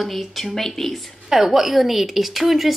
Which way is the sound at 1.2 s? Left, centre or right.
Centre.